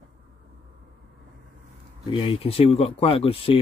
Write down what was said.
But yeah, you can see we've got quite a good seal.